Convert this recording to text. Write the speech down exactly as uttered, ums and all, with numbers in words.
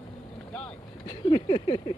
You're gonna die.